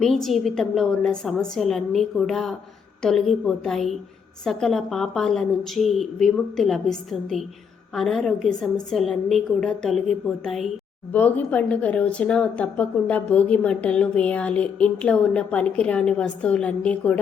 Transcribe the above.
మీ జీవితంలో ఉన్న సమస్యలన్నీ కూడా తొలగిపోతాయి. సకల పాపాల నుంచి విముక్తి లభిస్తుంది. అనారోగ్య సమస్యలన్నీ కూడా తొలగిపోతాయి. భోగి పండుగ రోజున తప్పకుండా భోగి మంటలను వేయాలి. ఇంట్లో ఉన్న పనికిరాని వస్తువులన్నీ కూడా.